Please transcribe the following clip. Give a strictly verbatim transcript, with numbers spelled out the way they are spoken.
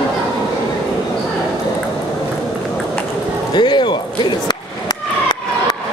ايوا كاين.